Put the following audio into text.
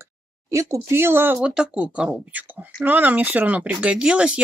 И купила вот такую коробочку. Но она мне все равно пригодилась.